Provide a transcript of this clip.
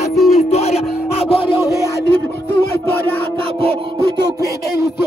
Sua história, agora eu realivio. Sua história acabou, porque eu queimei o seu.